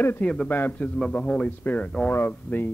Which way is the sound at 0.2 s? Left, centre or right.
Centre.